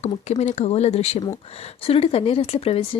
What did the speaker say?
ఒక ముఖ్యమైన ఖగోళ దృశ్యము. సూర్యుడు కన్యారాశిలో ప్రవేశించిన.